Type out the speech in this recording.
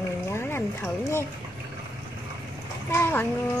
Người nhớ làm thử nha. Bye bye mọi người.